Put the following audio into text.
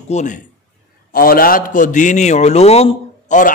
सुकून है। औलाद को दीनी उलूम और।